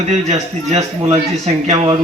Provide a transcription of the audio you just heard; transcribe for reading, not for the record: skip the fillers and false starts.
जास्तीत जास्त मुलांची संख्या वाढवून.